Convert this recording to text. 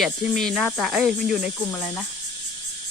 ยดที่มีหน้าตา เอ้ย มันอยู่ในกลุ่มอะไรนะ